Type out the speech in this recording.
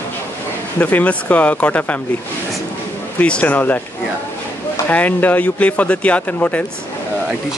The famous Cotta family, priest and all that. Yeah. And you play for the Tiatr and what else? I teach.